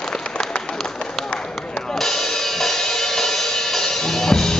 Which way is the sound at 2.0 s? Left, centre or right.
Centre.